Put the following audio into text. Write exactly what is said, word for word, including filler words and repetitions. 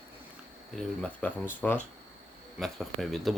Belə bir mətbəximiz var. Mətbəx mebeli də.